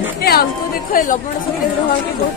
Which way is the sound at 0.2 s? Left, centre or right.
Left.